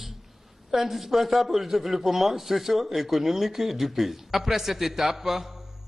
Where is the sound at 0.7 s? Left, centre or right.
Centre.